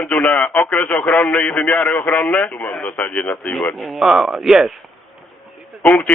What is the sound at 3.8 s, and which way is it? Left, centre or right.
Speech, centre.